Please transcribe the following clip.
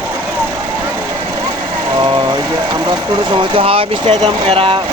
ওই যে আমরা ছোট সময় তো হাওয়া মিষ্টি খাইতাম, এরা।